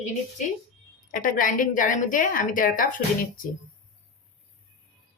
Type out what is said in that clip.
সুজি নিচ্ছি। একটা গ্রাইন্ডিং জারের মধ্যে আমি 1.5 কাপ সুজি নিচ্ছি।